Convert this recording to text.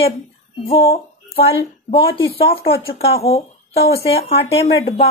जब वो फल बहुत ही सॉफ्ट हो चुका हो तो उसे आटे में डुबा।